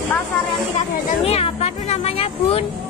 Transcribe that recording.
Pasar yang kita datangi apa tuh namanya, Bun?